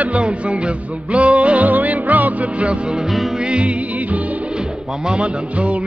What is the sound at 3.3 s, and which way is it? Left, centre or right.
Music, right.